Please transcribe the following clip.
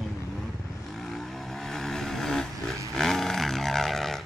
(no speech)